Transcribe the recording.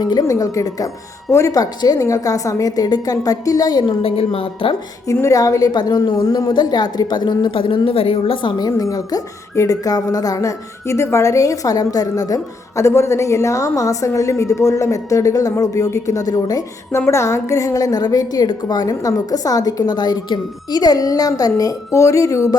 നിങ്ങൾക്ക് എടുക്കാം. ഒരു പക്ഷേ നിങ്ങൾക്ക് ആ സമയത്ത് എടുക്കാൻ പറ്റില്ല എന്നുണ്ടെങ്കിൽ മാത്രം ഇന്ന് രാവിലെ 11:01 മുതൽ രാത്രി 11:11 വരെയുള്ള സമയം നിങ്ങൾക്ക് എടുക്കാവുന്നതാണ്. ഇത് വളരെ ഫലം തരുന്നതും അതുപോലെ തന്നെ എല്ലാ മാസങ്ങളിലും ഇതുപോലുള്ള മെത്തേഡുകൾ നമ്മൾ ഉപയോഗിക്കുന്നതിലൂടെ നമ്മുടെ ആഗ്രഹങ്ങളെ നിറവേറ്റിയെടുക്കുവാനും നമുക്ക് സാധിക്കുന്നതായിരിക്കും. ഇതെല്ലാം തന്നെ ഒരു രൂപ.